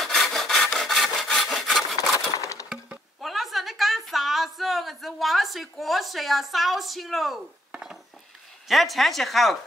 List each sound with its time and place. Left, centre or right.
0.0 s rub: centre
2.1 s coin: left
3.2 s a sound: centre
8.6 s speech: centre